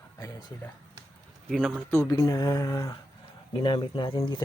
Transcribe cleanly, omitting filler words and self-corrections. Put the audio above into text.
Ayan sila. Yun naman tubig na ginamit natin dito.